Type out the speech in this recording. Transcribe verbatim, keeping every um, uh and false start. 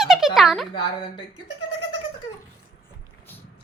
కిత కిత అను. ఇది ఆరదంటే కిత కిత కిత కిత కిత.